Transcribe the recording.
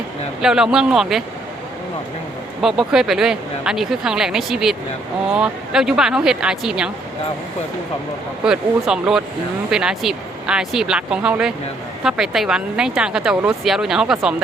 แม่น แล้วเมืองนอกเด้ ข้างนอกยังครับ บ่เคยไปเลย แม่น อันนี้คือครั้งแรกในชีวิต แม่น อ๋อแล้วอยู่บ้านเฮาเฮ็ดอาชีพหยัง ผมเปิดตู้ซ่อมรถครับ เปิดอู่ซ่อมรถเป็นอาชีพหลักของเฮาเลย แม่นครับ ถ้าไปไต้หวันนายจ้างเขาเจ้ารถเสียรถหยังเฮาก็ซ่อม